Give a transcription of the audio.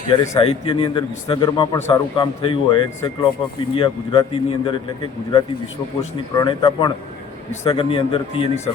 જ્યારે સાહિત્યની અંદર વિસનગરમાં પણ સારું કામ થયું હોય, એન્સાઇક્લોપીડિયા ઓફ ઇન્ડિયા ગુજરાતીની અંદર, એટલે કે ગુજરાતી વિશ્વકોશની પ્રણેતા પણ વિસનગરની અંદરથી એની.